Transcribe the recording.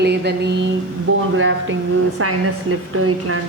లేదని bone grafting, sinus lift ఇట్లాంటి.